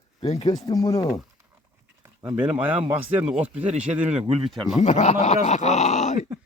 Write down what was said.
Ben kestim bunu. Lan benim ayağım bastı yerinde ot biter, işediğimde gül biter lan. Onlar biraz kar.